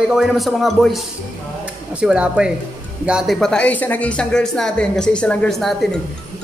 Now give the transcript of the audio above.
Kaway naman sa mga boys. Kasi wala pa eh. Nag-aantay pa tayo. Eh, isa nag-iisang girls natin. Kasi isa lang girls natin eh.